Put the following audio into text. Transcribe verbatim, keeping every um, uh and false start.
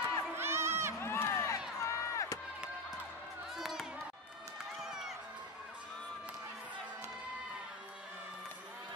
させてようと思います。